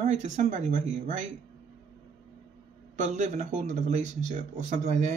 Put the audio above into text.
Married to somebody right here, right? But live in a whole nother relationship or something like that.